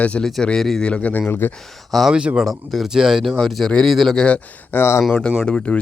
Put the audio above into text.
ചെറിയ രീതിയിലൊക്കെ നിങ്ങൾക്ക് ആവശ്യപ്പെടാം. തീർച്ചയായിട്ടും അവർ ചെറിയ രീതിയിലൊക്കെ അങ്ങോട്ടും ഇങ്ങോട്ടും വിട്ടുവീഴ്ച.